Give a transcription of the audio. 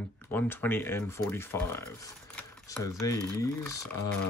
120 and 45. So these are